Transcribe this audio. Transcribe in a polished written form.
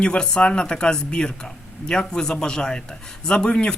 Універсальна така збірка, як ви забажаєте. Забивні.